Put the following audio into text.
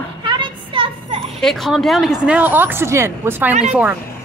How did stuff... It calmed down because now oxygen was finally formed.